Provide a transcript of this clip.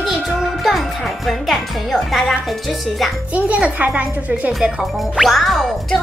地珠断彩粉感唇釉，大家可以支持一下。今天的菜单就是这些口红，哇哦，这个。